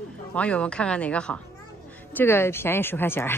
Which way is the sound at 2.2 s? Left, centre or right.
Centre.